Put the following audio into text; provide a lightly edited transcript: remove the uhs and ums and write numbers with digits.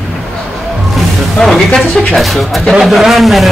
Oh, che cazzo è successo? Roadrunner.